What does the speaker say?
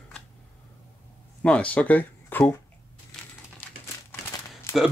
Nice, okay, cool. The